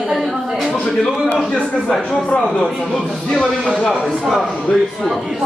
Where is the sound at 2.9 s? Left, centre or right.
Centre.